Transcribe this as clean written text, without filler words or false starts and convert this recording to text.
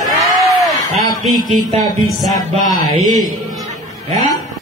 Tapi kita bisa baik. Ya.